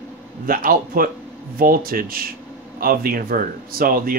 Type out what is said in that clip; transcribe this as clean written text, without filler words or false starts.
the output voltage of the inverter. So the